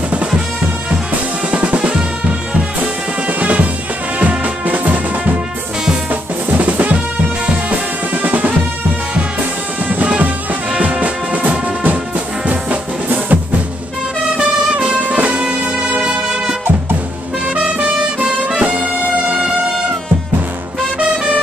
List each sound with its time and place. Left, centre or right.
1.5 s drum: right
3.3 s drum: right
4.2 s music: right
6.5 s drum kit: right
8.1 s music: right
9.8 s music: right
16.0 s music: centre
17.6 s music: right